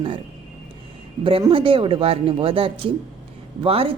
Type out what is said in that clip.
బ్రహ్మదేవుడు వారిని ఓదార్చి వారి